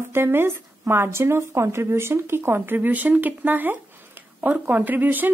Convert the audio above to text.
Them is margin of contribution, कि contribution कितना है और कंट्रीब्यूशन।